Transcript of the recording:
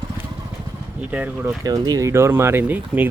ఈ టైర్ కూడా ఓకే ఉంది. ఈ డోర్ మారింది మీకు.